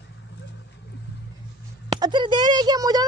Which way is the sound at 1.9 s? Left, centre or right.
Centre.